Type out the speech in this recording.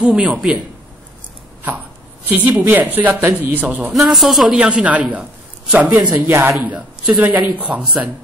乎没有变。好，体积不变，所以叫等体积收缩。那它收缩的力量去哪里了？转变成压力了，所以这边压力狂升。